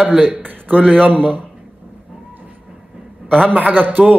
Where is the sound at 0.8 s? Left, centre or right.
Right.